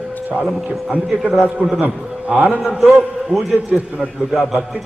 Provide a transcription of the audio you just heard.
చాలా ముఖ్యం. అందుకే ఇక్కడ రాసుకుంటున్నాం, ఆనందంతో పూజ చేస్తున్నట్లుగా భక్తి.